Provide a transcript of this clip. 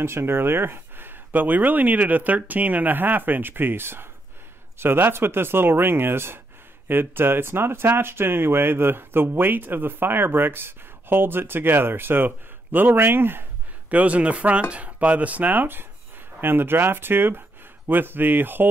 Mentioned earlier, but we really needed a 13.5 inch piece. So that's what this little ring is. It's not attached in any way. The weight of the Firebricks holds it together. So little ring goes in the front by the snout and the draft tube with the hole.